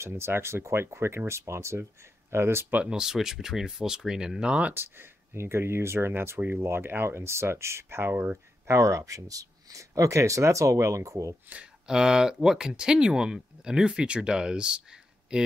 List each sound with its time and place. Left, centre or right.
0.0 s speech: right
2.9 s speech: centre
4.7 s speech: right
8.6 s speech: right
11.4 s speech: right
11.9 s speech: centre